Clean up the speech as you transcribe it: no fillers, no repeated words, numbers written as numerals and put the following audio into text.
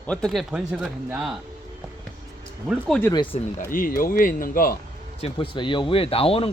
어떻게 번식을 했냐? 물꽂이로 했습니다. 이 여우에 있는 거 지금 보시면 이 여우에 나오는.